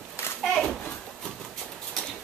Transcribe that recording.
Hey.